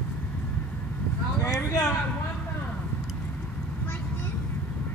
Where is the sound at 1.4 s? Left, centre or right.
Left.